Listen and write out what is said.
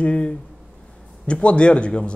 de poder, digamos.